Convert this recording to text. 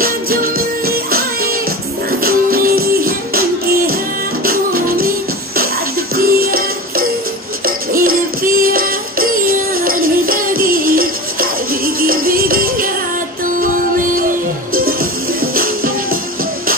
जो मिलने आए, सांस मेरी है उनके हाथों में, याद पिया की मेरे पिया की आने लगी है भीगी भीगी रातों में।